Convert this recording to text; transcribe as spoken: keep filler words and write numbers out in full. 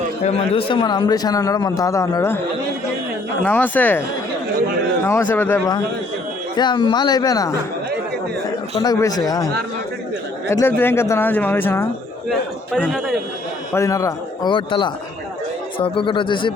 ఇక్కడ మనం చూస్తే మన అంబరీష్ అని అన్నాడు, మన తాత అన్నాడు. నమస్తే, నమస్తే పెద్దప్ప. ఏ మాల అయిపోయినా కొండకు బేసుగా ఎట్లా చెప్తే ఏం కదా అంబరీష్ అన్న? పదిన్నర ఒకటి తల. సో ఒక్కొక్కటి వచ్చేసి.